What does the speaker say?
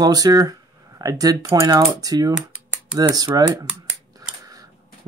Closer, I did point out to you this, right?